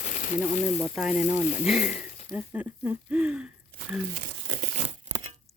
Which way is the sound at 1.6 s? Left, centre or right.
Centre.